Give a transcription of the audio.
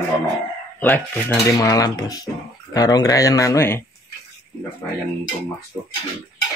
Kono. Live, Bos, nanti malam, Bos. Karo ngrayen anu ya. Ngebayan Thomas tuh.